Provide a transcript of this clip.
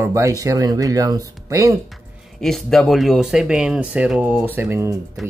By Sherwin Williams Paint SW7073.